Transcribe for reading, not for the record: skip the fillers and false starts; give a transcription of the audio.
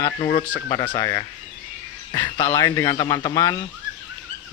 Nurut kepada saya. Tak lain dengan teman-teman.